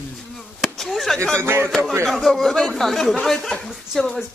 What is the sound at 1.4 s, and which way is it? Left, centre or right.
Speech, right.